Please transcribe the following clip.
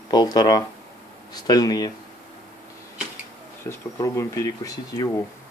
1,5. Стальные. Сейчас попробуем перекусить его.